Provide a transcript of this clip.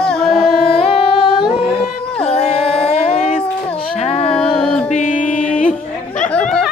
Dwelling place shall be.